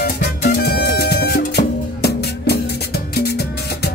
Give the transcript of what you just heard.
(no speech)